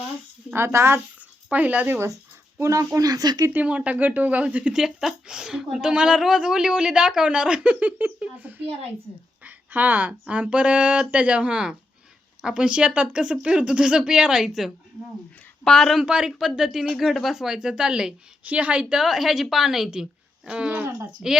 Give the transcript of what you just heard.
आता आज पहिला दिवस, कुणा कुणाचा किती मोठा गट उगावतोय ते आता तुम्हाला रोज ओली ओली दाखवणार. असं पेरायचं. हा, आणि परत त्याच्या, हा, आपण शेतात कसं पेरतो तसं पेरायचं. पारंपरिक पद्धतीने घट बसवायचं चाललंय. ही हाय तर ह्याची पान आहे ती. एरंडाची.